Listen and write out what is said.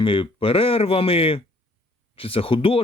Перервами, чи це художня.